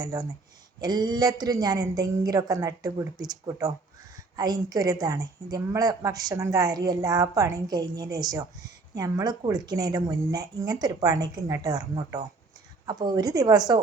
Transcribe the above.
എന്ന്. എല്ലാത്തിലും ഞാൻ എന്തെങ്കിലുമൊക്കെ നട്ട് പിടിപ്പിക്കും കേട്ടോ. അത് എനിക്കൊരിതാണ്. നമ്മൾ ഭക്ഷണം കാര്യം എല്ലാ പണിയും കഴിഞ്ഞതിന് ശേഷം നമ്മൾ കുളിക്കുന്നതിന്റെ മുന്നേ ഇങ്ങനത്തെ ഒരു പണിക്ക് ഇങ്ങോട്ട് ഇറങ്ങും കേട്ടോ. അപ്പോൾ ഒരു ദിവസം.